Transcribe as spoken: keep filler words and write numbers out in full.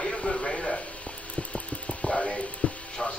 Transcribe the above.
Hayırdır beyler? Yani şans.